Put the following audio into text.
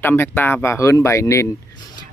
Trăm hecta và hơn 7 nền.